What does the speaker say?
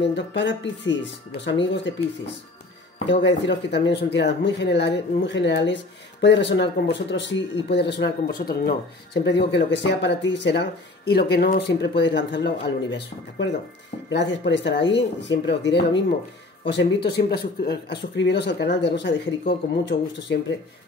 Para Piscis, los amigos de Piscis. Tengo que deciros que también son tiradas muy generales, muy generales. Puede resonar con vosotros sí y puede resonar con vosotros no. Siempre digo que lo que sea para ti será y lo que no siempre puedes lanzarlo al universo, ¿de acuerdo? Gracias por estar ahí y siempre os diré lo mismo. Os invito siempre a suscribiros al canal de Rosa de Jericó, con mucho gusto siempre.